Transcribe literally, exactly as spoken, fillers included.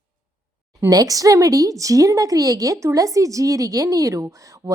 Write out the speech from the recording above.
Next remedy, ಜೀರ್ಣಕ್ರಿಯೆಗೆ ತುಳಸಿ ಜೀರಿಗೆ ನೀರು.